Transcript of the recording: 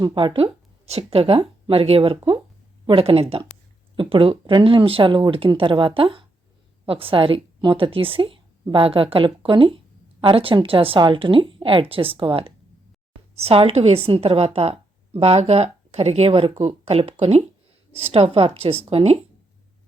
పాటు చిక్కగా మరిగే వరకు ఉడకనిద్దాం. ఇప్పుడు 2 నిమిషాలు ఉడికిన తర్వాత ఒకసారి మూత తీసి బాగా కలుపుకొని అర చెంచా సాల్ట్ని యాడ్ చేసుకోవాలి. సాల్ట్ వేసిన తర్వాత బాగా కరిగే వరకు కలుపుకొని స్టవ్ ఆఫ్ చేసుకొని.